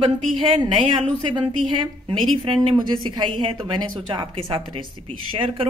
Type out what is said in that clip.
बनती है, नए आलू से बनती है। मेरी फ्रेंड ने मुझे सिखाई है तो मैंने सोचा आपके साथ रेसिपी शेयर करूं।